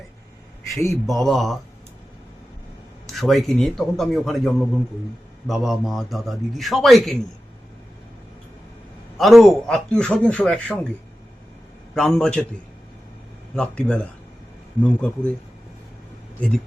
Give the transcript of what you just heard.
সেই বাবা সবাইকে নিয়ে, তখন তো আমি ওখানে জন্মগ্রহণ করি, বাবা মা দাদা দিদি সবাইকে নিয়ে, আরও আত্মীয় স্বজন সব একসঙ্গে প্রাণ বাঁচাতে রাত্রিবেলা নৌকা করে এদিক।